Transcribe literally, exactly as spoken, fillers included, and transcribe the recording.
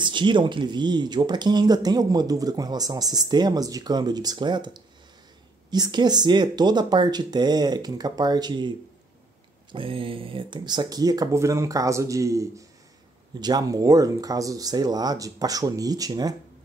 Assistiram aquele vídeo, ou para quem ainda tem alguma dúvida com relação a sistemas de câmbio de bicicleta, esquecer toda a parte técnica, a parte... É, isso aqui acabou virando um caso de, de amor, um caso, sei lá, de paixonite, né?